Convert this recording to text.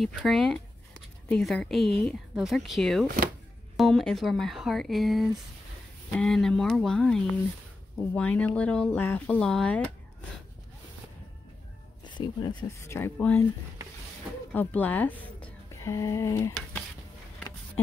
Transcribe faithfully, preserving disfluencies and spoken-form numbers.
Print. These are eight. Those are cute. Home is where my heart is. And more wine. Wine a little, laugh a lot. Let's see, what is this stripe one? Oh, blessed. Okay.